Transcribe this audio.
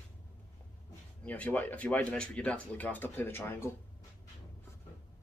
You know, if you wide an inch, but you'd have to look after, play the triangle.